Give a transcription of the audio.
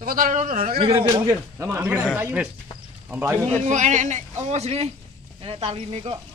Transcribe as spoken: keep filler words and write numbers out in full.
Teko tali rono. Mikir, mikir, mikir. Lama mikir. Wis. Mlayu. Kok enek-enek apa jenenge? Enek taline kok.